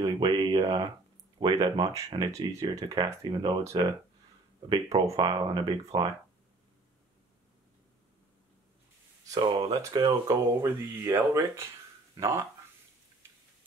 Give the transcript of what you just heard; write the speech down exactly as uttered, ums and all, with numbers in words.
Weigh, uh, weigh that much, and it's easier to cast even though it's a, a big profile and a big fly. So let's go, go over the Elric knot.